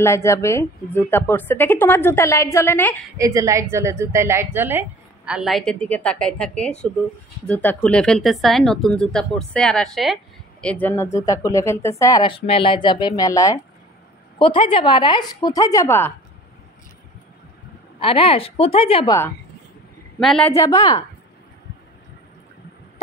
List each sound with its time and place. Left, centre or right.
0.0 s speech: centre
3.2 s a woman's voice: centre
18.0 s a woman's voice: left
20.2 s speech: centre